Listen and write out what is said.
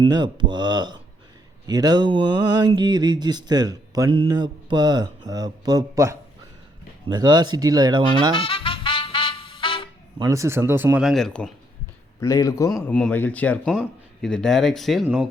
என்னப்பா இடம் வாங்கி ரிஜிஸ்டர் பண்ணப்பா. அப்பப்பா, மெகா சிட்டியில் இடம் வாங்கினா மனசு சந்தோஷமாக தாங்க இருக்கும். பிள்ளைகளுக்கும் ரொம்ப மகிழ்ச்சியாக இருக்கும். இது direct sale, no.